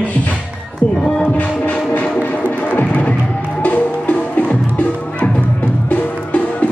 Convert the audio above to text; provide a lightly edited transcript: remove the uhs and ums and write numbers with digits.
1.